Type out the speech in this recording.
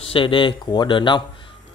CD của Denon.